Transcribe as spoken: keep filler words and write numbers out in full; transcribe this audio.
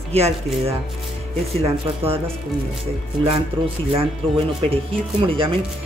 Que le da el cilantro a todas las comidas, el culantro, cilantro, bueno, perejil, como le llamen.